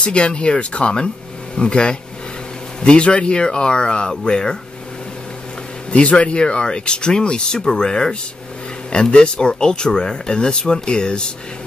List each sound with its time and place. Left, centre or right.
0.0 s speech: left
5.9 s speech: left